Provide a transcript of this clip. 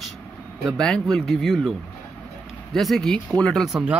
The bank will give you loan. जैसे कि collateral समझा।